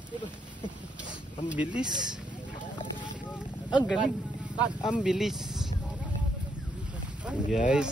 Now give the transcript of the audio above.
Ang bilis. Ang galing. Ang bilis. Guys.